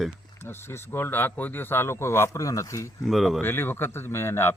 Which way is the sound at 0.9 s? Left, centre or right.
Left.